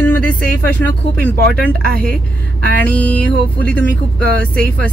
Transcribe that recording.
मध्ये सेफ असणं खूप इम्पॉर्टंट आहे आणि होपफुली तुम्ही खूप सेफ.